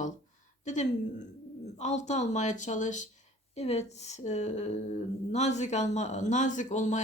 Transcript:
Al. Dedim 6 almaya çalış. Evet, nazik olmaya.